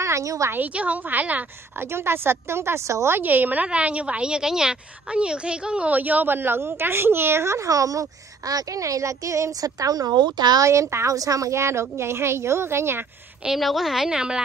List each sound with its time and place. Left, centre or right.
0.0 s a woman's voice: right
0.7 s a woman's voice: right
1.9 s a woman's voice: right
3.2 s a woman's voice: right
10.6 s a woman's voice: right
11.1 s a woman's voice: right
13.6 s a woman's voice: centre